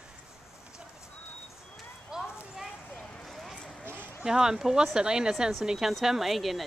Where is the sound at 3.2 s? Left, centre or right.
Centre.